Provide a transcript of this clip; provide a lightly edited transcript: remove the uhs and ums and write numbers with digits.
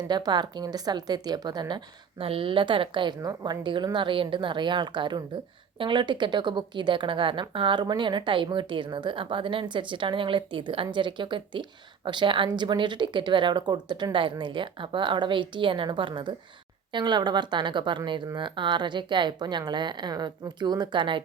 പാർക്കിങ്ങിന്റെ സ്ഥലത്തെത്തിയപ്പോൾ തന്നെ നല്ല തിരക്കായിരുന്നു. വണ്ടികളും നിറയുണ്ട്, നിറയെ ആൾക്കാരുണ്ട്. ഞങ്ങൾ ടിക്കറ്റൊക്കെ ബുക്ക് ചെയ്തേക്കണ കാരണം 6 മണിയാണ് ടൈം കിട്ടിയിരുന്നത്. അപ്പോൾ അതിനനുസരിച്ചിട്ടാണ് ഞങ്ങൾ എത്തിയത്. 5:30-ക്കൊക്കെ എത്തി. പക്ഷേ 5 മണിയുടെ ടിക്കറ്റ് വരെ അവിടെ കൊടുത്തിട്ടുണ്ടായിരുന്നില്ല. അപ്പോൾ അവിടെ വെയിറ്റ് ചെയ്യാനാണ് പറഞ്ഞത്. ഞങ്ങളവിടെ വർത്താനമൊക്കെ പറഞ്ഞിരുന്ന് 6:30-ഒക്കെ ആയപ്പോൾ ഞങ്ങളെ ക്യൂ നിൽക്കാനായിട്ട്.